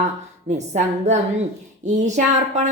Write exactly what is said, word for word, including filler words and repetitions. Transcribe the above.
നിസ്സംഗം ഈശാർപ്പണ.